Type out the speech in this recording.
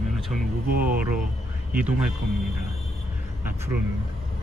저는 우버로 이동할 겁니다. 앞으로는.